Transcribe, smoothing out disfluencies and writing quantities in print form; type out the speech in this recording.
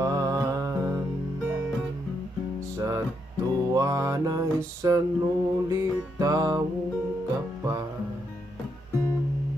Sa tuwa na isan ulitawo ka pa.